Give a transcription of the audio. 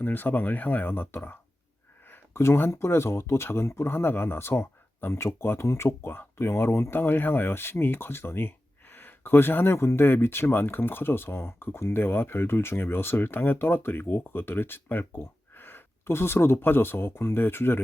하늘 사방을 향하여 났더라. 그중 한 뿔에서 또 작은 뿔 하나가 나서 남쪽과 동쪽과 또 영화로운 땅을 향하여 심히 커지더니 그것이 하늘 군대에 미칠 만큼 커져서 그 군대와 별들 중에 몇을 땅에 떨어뜨리고 그것들을 짓밟고 또 스스로 높아져서 군대의 주재를.